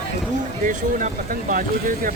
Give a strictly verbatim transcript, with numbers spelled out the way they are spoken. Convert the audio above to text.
વધુ દેશોના પતંગબાજો છે તે.